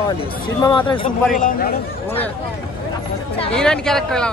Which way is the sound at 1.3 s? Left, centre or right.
Left.